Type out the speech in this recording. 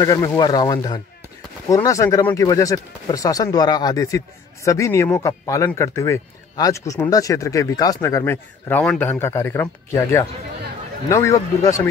नगर में हुआ रावण दहन। कोरोना संक्रमण की वजह से प्रशासन द्वारा आदेशित सभी नियमों का पालन करते हुए आज कुसमुंडा क्षेत्र के विकास नगर में रावण दहन का कार्यक्रम किया गया। नवयुवक दुर्गा समिति।